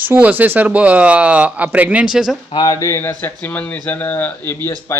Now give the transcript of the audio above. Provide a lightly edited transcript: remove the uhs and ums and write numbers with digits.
શું હશે સર? આ પ્રેગ્નેન્ટ છે સર? હા, ડે એના સેક્સિમન નિશાન એબીએસ.